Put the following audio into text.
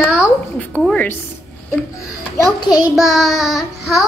Now? Of course. Okay, but how?